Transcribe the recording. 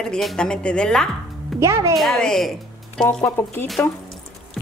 Directamente de la llave. Poco a poquito.